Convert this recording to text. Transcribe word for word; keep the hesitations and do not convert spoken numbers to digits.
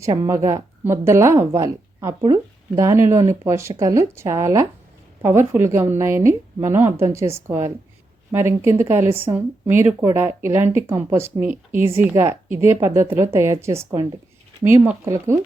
చెమ్మగా ముద్దలా అవ్వాలి. అప్పుడు దానిలోని పోషకాలు చాలా పవర్ఫుల్గా ఉన్నాయని మనం అర్థం చేసుకోవాలి. మరి ఇంకెందుకు ఆలస్యం, మీరు కూడా ఇలాంటి కంపోస్ట్ని ఈజీగా ఇదే పద్ధతిలో తయారు చేసుకోండి. మీ మొక్కలకు.